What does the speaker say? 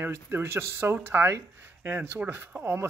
It was just so tight and sort of almost.